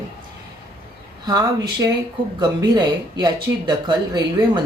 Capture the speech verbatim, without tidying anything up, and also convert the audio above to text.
हा विषय खूप गंभीर आहे, याची दखल रेल्वे.